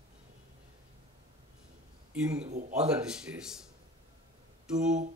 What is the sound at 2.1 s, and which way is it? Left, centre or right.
Speech, centre.